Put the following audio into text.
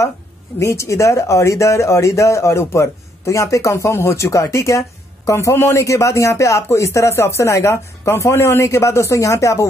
नीचे इधर और इधर और इधर और ऊपर, तो यहाँ पे कंफर्म हो चुका है, ठीक है। कंफर्म होने के बाद यहाँ पे आपको इस तरह से ऑप्शन आएगा। कंफर्म होने के बाद दोस्तों यहाँ पे आप